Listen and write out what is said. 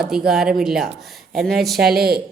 അധികാരമില്ല. എന്ന് വെച്ചാൽ.